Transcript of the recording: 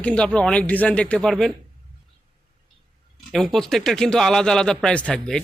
কিন্তু আপনারা অনেক ডিজাইন দেখতে পারবেন এবং প্রত্যেকটার কিন্তু আলাদা আলাদা প্রাইস থাকবে।